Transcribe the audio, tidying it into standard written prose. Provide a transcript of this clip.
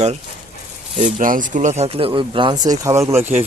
এই ব্রাঞ্চগুলো থাকলে ওই ব্রাঞ্চে এই খাবারগুলো খেয়ে।